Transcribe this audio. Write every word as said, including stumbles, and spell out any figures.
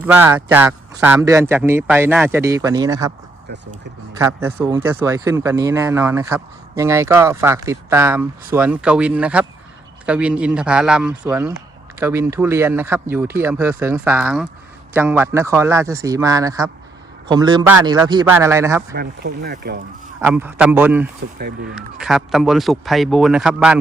ว่าจาก สาม เดือนจากนี้ไปน่าจะดีกว่านี้นะครับ จะสูงขึ้นกว่านี้ ครับจะสูงจะสวยขึ้นกว่านี้แน่นอนนะครับ ยังไงก็ฝากติดตามสวนกวินนะครับ กวินอินทผลัมสวนกวินทุเรียนนะครับ อยู่ที่อำเภอเสริงสาง จังหวัดนครราชสีมานะครับ ผมลืมบ้านอีกแล้วพี่บ้านอะไรนะครับ บ้านโคกหน้ากลอง อำตำบล สุขไพบูลย์ ครับตำบลสุขไพบูลย์นะครับ บ้าน